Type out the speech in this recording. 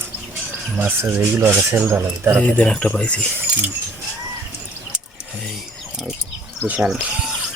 মাছের এইগুলো আগে সেল দেওয়া লাগে। তারা এই দেন একটা পাইছি। বিশাল।